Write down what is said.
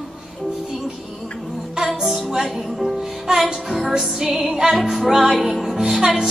Thinking and sweating and cursing and crying and.